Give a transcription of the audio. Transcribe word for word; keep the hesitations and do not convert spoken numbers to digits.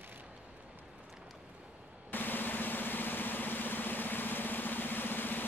(no speech)